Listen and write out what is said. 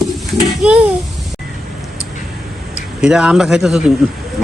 ফিরা আমরা খাইতেছো তুমি।